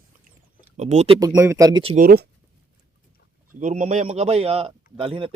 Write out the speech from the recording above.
Mabuti pag may target siguro. Siguro mamaya mga kabay, dalhin natin.